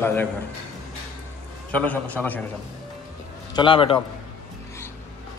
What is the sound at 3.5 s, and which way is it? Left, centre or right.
Speech, centre.